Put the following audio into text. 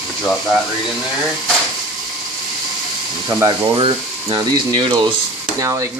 Drop that right in there. And come back over. Now these noodles, now like